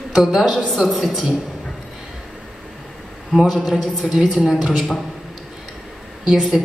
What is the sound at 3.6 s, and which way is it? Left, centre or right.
A woman's voice, centre.